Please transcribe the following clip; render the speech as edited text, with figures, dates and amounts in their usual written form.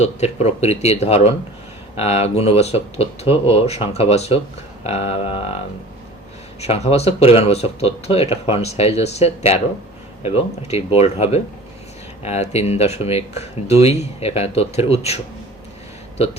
তথ্যের প্রকৃতি, ধরন, গুণবাচক তথ্য ও সংখ্যাবাচক পরিমাণবাচক তথ্য। এটা ফন্ট সাইজ হচ্ছে 13 এবং এটি বোল্ড হবে। 3.2 এখানে তথ্যের উৎস। তথ্যের।